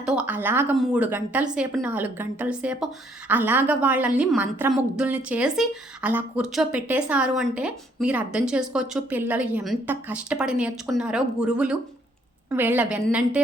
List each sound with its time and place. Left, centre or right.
0.0 s a woman's voice: centre